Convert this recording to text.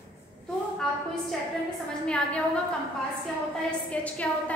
तो आपको इस चैप्टर में समझ में आ गया होगा कंपास क्या होता है, स्केच क्या होता है।